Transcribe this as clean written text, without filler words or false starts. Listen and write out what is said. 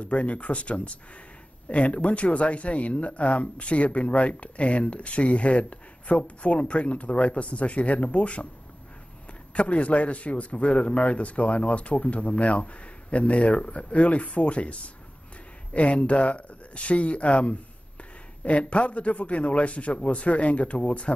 Brand new Christians. And when she was 18, she had been raped and she had fallen pregnant to the rapist, and so she'd had an abortion. A couple of years later, she was converted and married this guy, and I was talking to them now in their early 40s. And part of the difficulty in the relationship was her anger towards him.